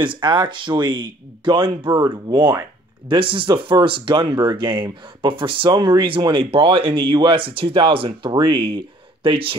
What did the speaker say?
Is actually Gunbird 1. This is the first Gunbird game, but for some reason when they brought it in the US in 2003, they